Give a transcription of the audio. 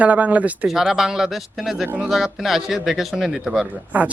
সারা বাংলাদেশ থেকে? সারা বাংলাদেশ থেকে যে কোনো জায়গা থেকে আসে দেখে শুনে নিতে পারবে। আচ্ছা।